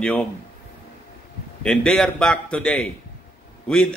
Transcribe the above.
Niyog. And they are back today with